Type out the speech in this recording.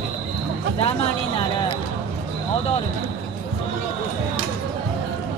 邪魔になる。戻る。